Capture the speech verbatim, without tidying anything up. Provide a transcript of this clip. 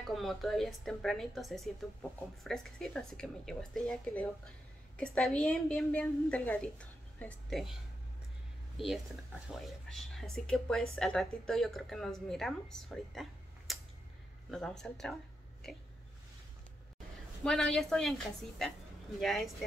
Como todavía es tempranito, se siente un poco fresquecito, así que me llevo este ya que le digo que está bien, bien, bien delgadito. Este, y este nada más lo voy a llevar. Así que pues al ratito yo creo que nos miramos. Ahorita nos vamos al trabajo, ¿ok? Bueno, ya estoy en casita. Ya este.